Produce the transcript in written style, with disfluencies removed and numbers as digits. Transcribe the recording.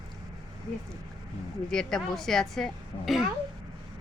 মিডিয়াটা বসে আছে।